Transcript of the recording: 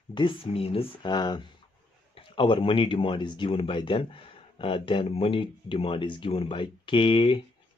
This means our money demand is given by then money demand is given by K.